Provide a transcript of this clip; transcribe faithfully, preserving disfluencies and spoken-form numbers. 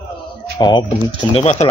อ๋อผมผมนึกว่าส